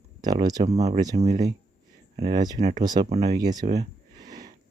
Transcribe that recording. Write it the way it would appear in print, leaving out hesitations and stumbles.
ચાલો જમવા આપણે જમી લઈ. અને રાજવીના ઢોસા પણ આવી ગયા છે હવે.